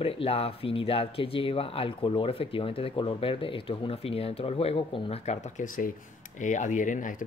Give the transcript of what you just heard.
La afinidad que lleva al color efectivamente de color verde. Esto es una afinidad dentro del juego con unas cartas que se adhieren a este.